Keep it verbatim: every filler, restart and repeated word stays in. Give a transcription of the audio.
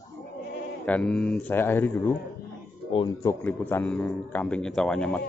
Dan saya akhiri dulu untuk liputan kambing etawanya Mas.